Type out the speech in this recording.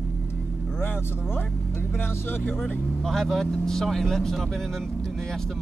Around to the right. Have you been out on circuit already? I have had the sighting laps and I've been in the Aston.